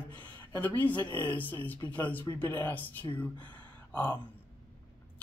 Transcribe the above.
And the reason is because we've been asked to